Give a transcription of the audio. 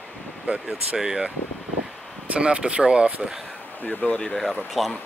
But it's enough to throw off the ability to have a plumb.